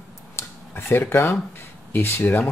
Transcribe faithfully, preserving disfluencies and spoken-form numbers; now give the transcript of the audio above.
Acerca, y si le damos